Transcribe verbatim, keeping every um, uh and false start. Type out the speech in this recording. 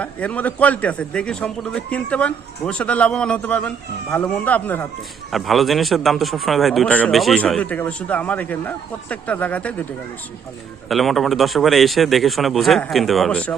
এর মধ্যে কোয়ালিটি আছে, দেখে সম্পূর্ণ যদি কিনতে পারেন ভবিষ্যতে লাভবান হতে পারবেন। ভালো মন্দ আপনার হাতে। আর ভালো জিনিসের দাম তো সবসময় ভাই দুই টাকা বেশিই অবশ্যই, অবশ্যই হয়। দুই টাকা বেশি, শুধু আমার এখানে না, প্রত্যেকটা জায়গাতে দুই টাকা বেশি ভালো জিনিস। তাহলে মোটামুটি দর্শক ভাইরা এসে দেখে শুনে বুঝে হ্যাঁ, হ্যাঁ, কিনতে পারবে। অবশ্যই।